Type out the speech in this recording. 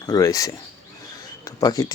রয়েছে। তো পাখিটি।